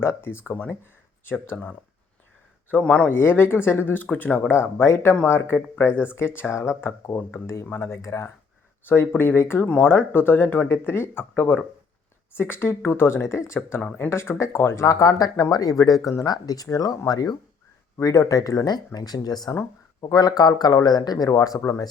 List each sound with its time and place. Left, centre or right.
0.0 s speech: left
2.8 s speech: centre
3.1 s speech: left
9.6 s speech: centre
9.9 s speech: left
13.8 s speech: left
14.1 s speech: left
17.9 s speech: left
21.2 s speech: left